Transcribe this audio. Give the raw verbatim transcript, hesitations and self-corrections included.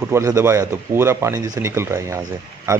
Football से दबाया तो पूरा पानी जैसे निकल रहा है यहाँ से। आप।